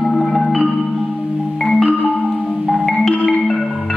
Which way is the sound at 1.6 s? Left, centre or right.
Centre.